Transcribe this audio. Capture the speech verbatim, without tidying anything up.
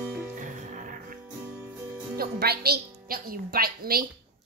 Don't bite me. Don't you bite me.